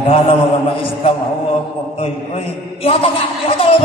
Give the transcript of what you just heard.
Dana mga maestra, mauwaw ko, toy, oy. Ihatag na, ihatag.